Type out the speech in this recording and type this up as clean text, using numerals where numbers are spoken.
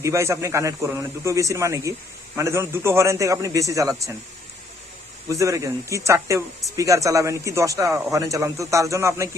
Device আপনি connect করুন, মানে দুটো বেশির মানে কি, মানে ধরুন দুটো হরেন থেকে আপনি বেশি চালাচ্ছেন, বুঝতে পেরেছেন? কি চারটে স্পিকার চালাবেন কি 10টা হরেন চালাবেন, তো তার জন্য আপনি কি